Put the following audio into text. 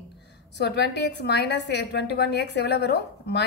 So 20x minus 21x எவ்வளோ வரும்?